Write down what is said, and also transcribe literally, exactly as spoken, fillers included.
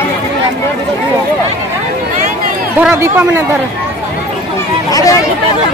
ଧର ଦୀପ ମାନେ ଧର।